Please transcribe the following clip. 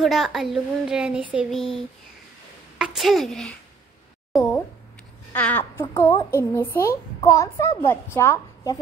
थोड़ा अलोन रहने से भी अच्छा लग रहा है। तो आपको इनमें से कौन सा बच्चा या फिर